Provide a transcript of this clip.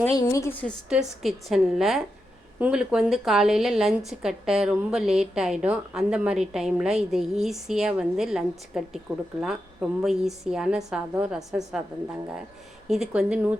இன்றைக்கி சிஸ்டர்ஸ் கிச்சனில் உங்களுக்கு வந்து காலையில் லஞ்சு கட்ட ரொம்ப லேட் ஆகிடும். அந்த மாதிரி டைமில் இதை ஈஸியாக வந்து லஞ்ச் கட்டி கொடுக்கலாம். ரொம்ப ஈஸியான சாதம் ரசம் சாதம் தாங்க. இதுக்கு வந்து